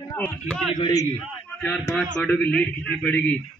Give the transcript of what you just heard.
खींचनी पड़ेगी, 4-5 पॉइंटों की लीड खींचनी पड़ेगी।